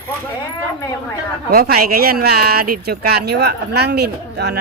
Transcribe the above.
ว่าไผก็ยันว่าดิดจุการอยู่ว่ากำลังดินตอน